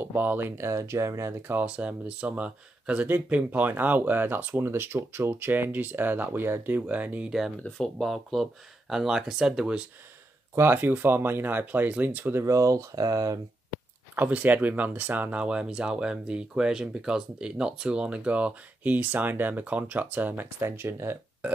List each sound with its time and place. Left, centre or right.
0.0 s speech: right
0.7 s speech: right
1.5 s speech: centre
7.2 s speech: centre
7.6 s speech: centre
10.5 s speech: right
12.4 s speech: right
14.1 s speech: right